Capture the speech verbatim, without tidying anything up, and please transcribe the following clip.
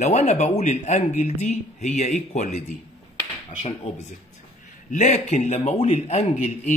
لو أنا بقول ال angle دي هي equal لدي عشان opposite، لكن لما أقول ال angle.